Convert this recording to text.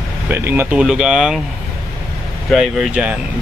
Pwedeng matulog ang driver dyan.